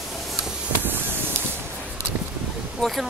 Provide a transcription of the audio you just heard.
Looking.